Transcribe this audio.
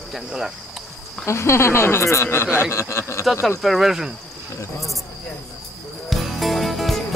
$10. Like total perversion.